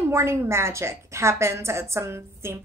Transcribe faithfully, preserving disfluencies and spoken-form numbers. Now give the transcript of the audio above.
Morning Magic happens at some theme